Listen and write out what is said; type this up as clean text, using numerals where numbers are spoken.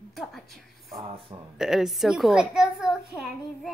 Dodgers. Awesome. That is so cool. You put those little candies